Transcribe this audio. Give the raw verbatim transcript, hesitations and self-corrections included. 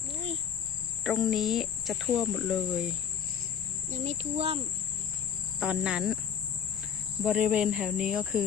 อุ้ย ตรงนี้จะท่วมหมดเลย ยังไม่ท่วม ตอนนั้น บริเวณแถวนี้ก็คือ